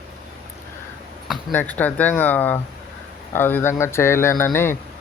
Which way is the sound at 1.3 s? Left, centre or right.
Centre.